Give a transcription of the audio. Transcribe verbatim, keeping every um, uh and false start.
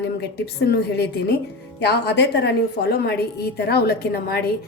ನಿಮಗೆ ಟಿಪ್ಸನ್ನು ಹೇಳಿದ್ದೀನಿ. ಯಾವ ಅದೇ ಥರ ನೀವು ಫಾಲೋ ಮಾಡಿ, ಈ ಥರ ಅವಲಕ್ಕಿನ ಮಾಡಿ.